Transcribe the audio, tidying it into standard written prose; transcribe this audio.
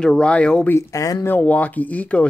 Ryobi and Milwaukee Eco.